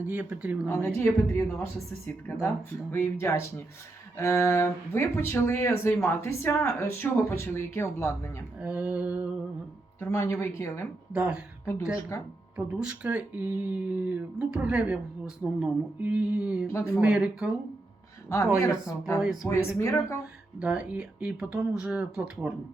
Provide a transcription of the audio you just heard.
Надія Петрівна моя. А Надія Петрівна, ваша сусідка, да? Да. Ви їй вдячні. Ви почали займатися. З чого почали? Яке обладнання? Турманівий килим, Да, подушка. Подушка і, ну, прогрев я в основному. І Платформа. Miracle. А, пояс, Miracle, так. пояс Пояс Miracle. Miracle. Да, і потім вже платформу.